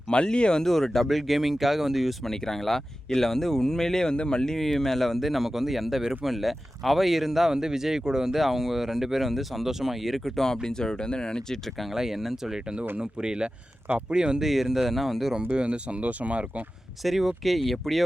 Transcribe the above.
மல்லியை வந்து ஒரு டபுள் கேமிங்க்காக வந்து யூஸ் பண்ணிக்கிறாங்களா, இல்லை வந்து உண்மையிலேயே வந்து மல்லி மேலே வந்து நமக்கு வந்து எந்த விருப்பம் இல்லை, அவள் இருந்தால் வந்து விஜய் கூட வந்து அவங்க ரெண்டு பேரும் வந்து சந்தோஷமாக இருக்கட்டும் அப்படின்னு சொல்லிட்டு வந்து நினச்சிட்டு இருக்காங்களா என்னன்னு சொல்லிட்டு வந்து ஒன்றும் புரியல. அப்படியே வந்து இருந்ததுன்னா வந்து ரொம்பவே வந்து சந்தோஷமாக இருக்கும். சரி ஓகே, எப்படியோ.